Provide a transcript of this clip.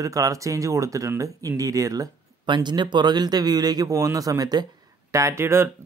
ഒരു colour change കൊടുത്തിട്ടുണ്ട് ഇൻറ്റീരിയറിൽ. പഞ്ചിന്റെ പുറകിലത്തെ വ്യൂവിലേക്ക് പോകുന്ന സമയത്ത് ടാറ്റയുടെ